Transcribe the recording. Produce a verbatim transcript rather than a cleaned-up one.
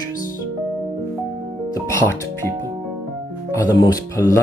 The pot people are the most polite.